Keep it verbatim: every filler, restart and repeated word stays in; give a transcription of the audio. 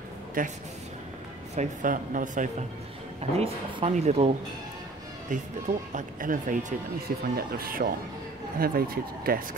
Desks, sofa, another sofa, and these funny little, these little like elevated, let me see if I can get the shot, elevated desks.